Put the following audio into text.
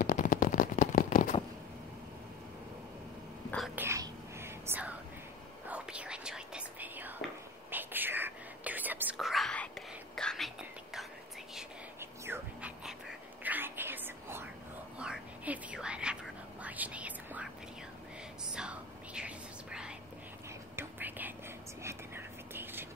Okay, so hope you enjoyed this video. Make sure to subscribe, comment in the comment section if you had ever tried ASMR or if you had ever watched an ASMR video. So make sure to subscribe and don't forget to hit the notification.